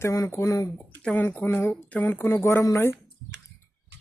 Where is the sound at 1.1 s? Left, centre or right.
Left.